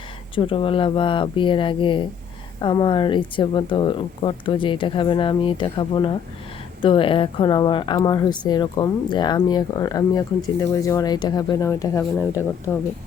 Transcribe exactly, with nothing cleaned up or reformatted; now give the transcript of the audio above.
ছোটোবেলা বা বিয়ের আগে আমার ইচ্ছে মতো করতো যে এটা খাবে না, আমি এটা খাবো না। তো এখন আমার আমার হয়েছে এরকম যে আমি এখন আমি এখন চিন্তা করি যে ওরা এটা খাবে না, ওইটা খাবে না, ওইটা করতে হবে।